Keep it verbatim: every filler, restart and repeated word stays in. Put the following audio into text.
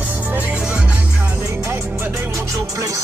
Niggas act how they act, but they want your place.